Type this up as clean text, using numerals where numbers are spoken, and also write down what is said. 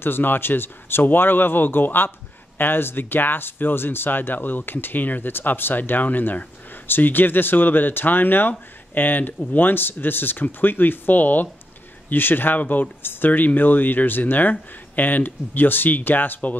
Those notches, so water level will go up as the gas fills inside that little container that's upside down in there. So you give this a little bit of time now, and once this is completely full, you should have about 30 milliliters in there, and you'll see gas bubbles.